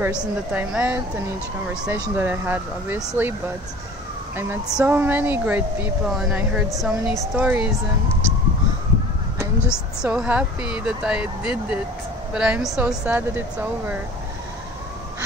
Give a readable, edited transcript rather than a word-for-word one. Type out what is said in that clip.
Person that I met and each conversation that I had, obviously, but I met so many great people and I heard so many stories, and I'm just so happy that I did it, but I'm so sad that it's over.